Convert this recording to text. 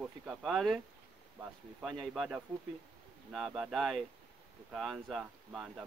Tulipofika pale, basi tulifanya ibada fupi na baadaye tukaanza maandamano.